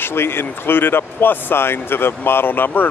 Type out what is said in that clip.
Actually included a plus sign to the model number.